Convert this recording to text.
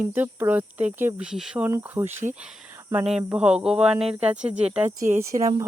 কিন্তু প্রত্যেকে ভীষণ খুশি, মানে ভগবানের কাছে যেটা চেয়েছিলাম।